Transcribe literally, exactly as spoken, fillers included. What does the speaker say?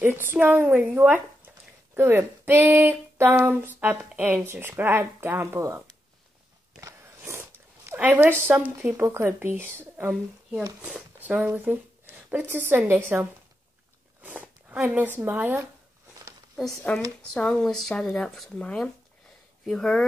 It's snowing where you are, give it a big thumbs up and subscribe down below. I wish some people could be um here snowing with me, but it's a Sunday, so I miss Maya. This um song was shouted out to Maya. If you heard.